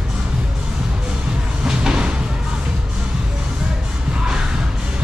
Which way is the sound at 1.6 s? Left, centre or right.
Centre.